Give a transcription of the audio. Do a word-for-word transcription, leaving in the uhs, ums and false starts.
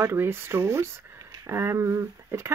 Hardware stores. Um, it comes